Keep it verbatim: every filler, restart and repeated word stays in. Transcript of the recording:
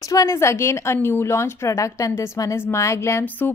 Next one is again a new launch product, and this one is MyGlamm Super.